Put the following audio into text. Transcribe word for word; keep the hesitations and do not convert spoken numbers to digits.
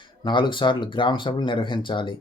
నాలుగు సార్లు గ్రామ సభలు నిర్వహించాలి.